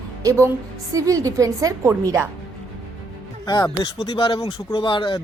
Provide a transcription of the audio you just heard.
এবং সিভিল ডিফেন্সের কর্মীরা। হ্যাঁ, বৃহস্পতিবার এবং শুক্রবার।